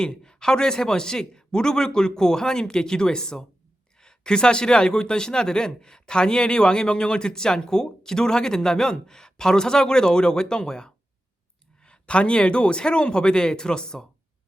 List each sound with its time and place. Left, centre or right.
0.3 s speech: left
11.8 s speech: left